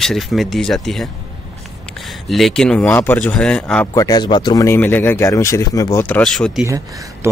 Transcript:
शरीफ में दी जाती है, लेकिन वहाँ पर जो है आपको अटैच बाथरूम नहीं मिलेगा। 11वीं शरीफ में बहुत रश होती है, तो।